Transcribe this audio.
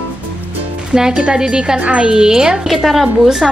Nah, kita didihkan air, kita rebus.